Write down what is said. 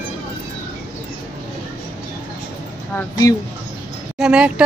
View. এখানে একটা।